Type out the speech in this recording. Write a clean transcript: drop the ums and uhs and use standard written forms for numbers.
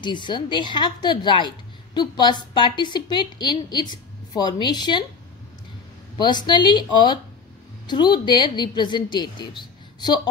Citizen, they have the right to participate in its formation personally or through their representatives. So